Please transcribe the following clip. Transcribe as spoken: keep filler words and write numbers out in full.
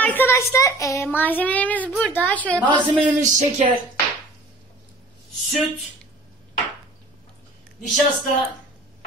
Arkadaşlar e, malzemelerimiz burada. Şöyle Malzemelerimiz şeker, süt, nişasta.